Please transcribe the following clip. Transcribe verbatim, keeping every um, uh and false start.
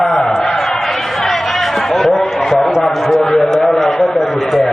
ครบสองพันครัวเรือนแล้วเราก็จะหยุดแจก